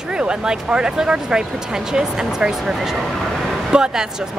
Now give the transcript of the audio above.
True, and like art, I feel like art is very pretentious and it's very superficial. But that's just